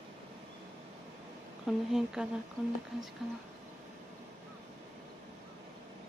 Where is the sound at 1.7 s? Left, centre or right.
Centre.